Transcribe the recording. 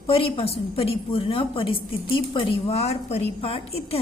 परीपासून परिपूर्ण, परिस्थिती, परिवार, परिपाठ इत्यादी.